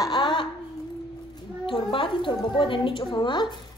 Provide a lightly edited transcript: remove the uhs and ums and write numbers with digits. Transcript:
Sa'a 7ti, 7 booda ni cufamaa.